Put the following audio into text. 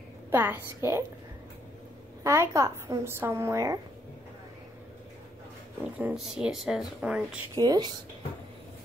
Basket I got from somewhere. You can see it says orange juice.